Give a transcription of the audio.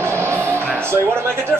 So you want to make a difference?